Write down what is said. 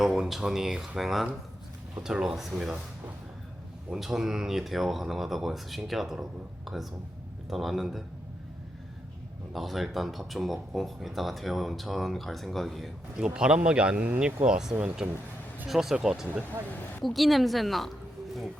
온천이 가능한 호텔로 왔습니다. 온천이 대여가 가능하다고 해서 신기하더라고요. 그래서 일단 왔는데 나가서 일단 밥 좀 먹고 이따가 대여 온천 갈 생각이에요. 이거 바람막이 안 입고 왔으면 좀 추웠을 것 같은데? 고기 냄새 나. 그러니까.